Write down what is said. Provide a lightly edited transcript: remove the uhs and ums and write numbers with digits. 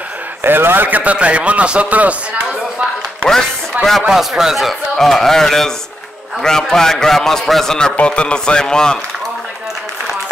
El que te trajimos nosotros. Where's Grandpa's present? Oh, there it is. Grandpa and Grandma's present are both in the same one. Oh my God, that's so awesome.